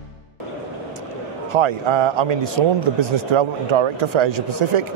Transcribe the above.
Hi, I'm Indy Saund, the Business Development Director for Asia Pacific.